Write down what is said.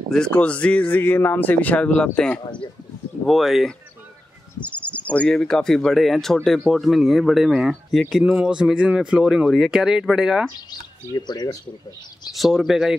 जिसको जी जी के नाम से भी शायद बुलाते हैं, वो है ये। और ये भी काफ़ी बड़े हैं, छोटे पॉट में नहीं है, बड़े में हैं। ये किन्नू मौसमी जिनमें फ्लोरिंग हो रही है। क्या रेट पड़ेगा? ये पड़ेगा 100 रुपये। 100 रुपये का।